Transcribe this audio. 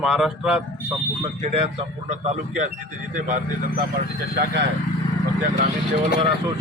महाराष्ट्रात संपूर्ण खेड्यात, संपूर्ण तालुक्यात जिथे जिथे भारतीय जनता पार्टीच्या शाखा आहे, मग त्या ग्रामीण लेवलवर असो.